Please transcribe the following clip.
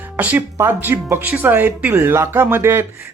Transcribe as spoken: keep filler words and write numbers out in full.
अशी पाच जी बक्षीस आहेत ती लाखामध्ये आहेत.